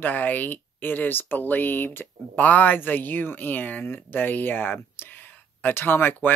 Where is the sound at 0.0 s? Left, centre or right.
Left.